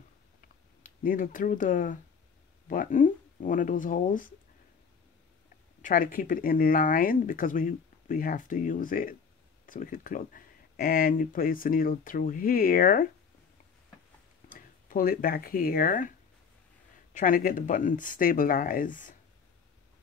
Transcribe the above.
Needle through the button, one of those holes. Try to keep it in line because we have to use it so we could close. And you place the needle through here, pull it back here, trying to get the button stabilized.